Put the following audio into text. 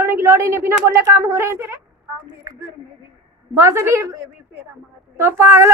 की लोड़ ही नहीं, बिना बोले काम हो रहे हैं तेरे। हाँ, मेरे घर में भी। बस भी। पे भी फेरा मार। तो पागल।